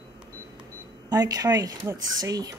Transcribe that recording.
Okay, let's see